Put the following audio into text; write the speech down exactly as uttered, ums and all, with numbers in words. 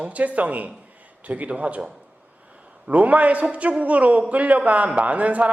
정체성이 되기도 하죠. 로마의 속주국으로 끌려간 많은 사람.